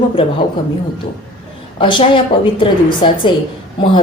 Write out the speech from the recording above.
प्रभाव कमी होतो. अशा या पवित्र दिवसाचे महत्त्व.